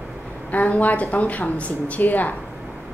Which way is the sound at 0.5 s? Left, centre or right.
Left.